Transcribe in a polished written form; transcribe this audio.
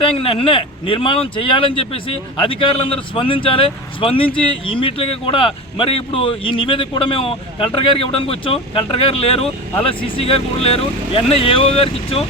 Tank వెంటనే నిర్మాణం చేయాలని చెప్పేసి అధికారులందరూ స్పందించాలి. స్పందించి ఇమీడియట్గా కూడా మరి ఇప్పుడు ఈ నివేదిక కూడా మేము కలెక్టర్ గారికి ఇవ్వడానికి వచ్చాం. కలెక్టర్ గారు లేరు, అలా సీసీ గారు కూడా లేరు. ఎన్ఏ ఏఓ గారికి ఇచ్చాం.